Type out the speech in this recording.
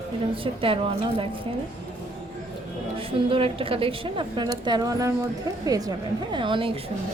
এটা হচ্ছে 13 আনা, দেখেন সুন্দর একটা কালেকশন, আপনারা 13 আনার মধ্যে পেয়ে যাবেন। হ্যাঁ, অনেক সুন্দর।